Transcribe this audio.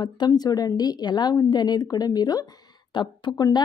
మొత్తం చూడండి, ఎలా ఉంది అనేది కూడా మీరు తప్పకుండా.